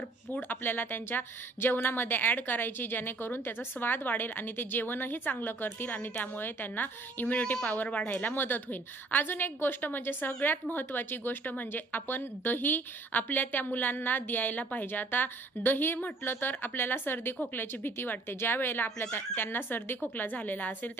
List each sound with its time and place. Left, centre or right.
0.3 s a woman's voice: left